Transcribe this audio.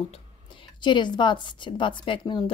Через 20-25 минут.